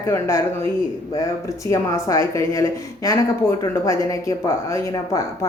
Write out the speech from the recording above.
ഉണ്ടായിരുന്നു ഈ വൃശ്ചിക മാസമായി കഴിഞ്ഞാൽ. ഞാനൊക്കെ പോയിട്ടുണ്ട് ഭജനയ്ക്ക് ഇങ്ങനെ.